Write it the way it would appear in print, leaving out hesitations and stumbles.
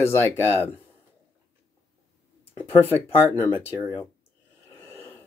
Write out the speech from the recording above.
Is like perfect partner material.